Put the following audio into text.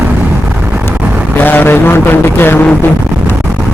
Average 120 km.